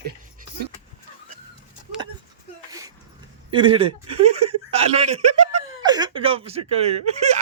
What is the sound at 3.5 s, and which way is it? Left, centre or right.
Speech, centre.